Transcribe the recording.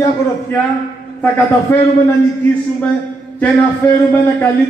Γροθιά θα καταφέρουμε να νικήσουμε και να φέρουμε ένα καλύτερο.